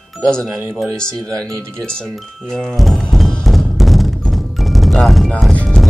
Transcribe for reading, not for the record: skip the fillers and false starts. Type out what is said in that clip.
Doesn't anybody see that I need to get some... Knock, knock.